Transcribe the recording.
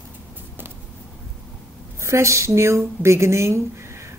Fresh new beginning.